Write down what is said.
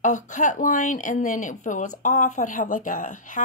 a cut line, and then if it was off, I'd have like a